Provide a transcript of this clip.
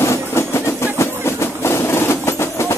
(no speech)